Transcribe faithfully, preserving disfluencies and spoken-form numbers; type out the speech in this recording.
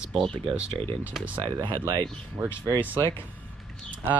Bolt that goes straight into the side of the headlight. Works very slick. Uh,